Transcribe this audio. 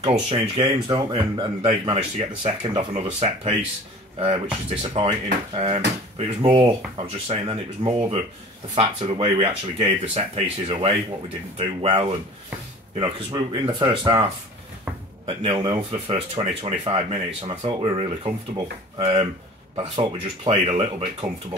Goals change games, don't they? And they managed to get the second off another set piece, which is disappointing. But it was more, I was just saying then, it was more the fact of the way we actually gave the set pieces away, what we didn't do well, and, you know, because we were in the first half at 0-0 for the first 20-25 minutes, and I thought we were really comfortable. But I thought we just played a little bit comfortable.